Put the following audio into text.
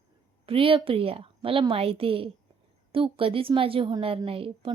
प्रिय प्रिया, मला माहिती आहे तू कधीच माझी होणार नाही, पण.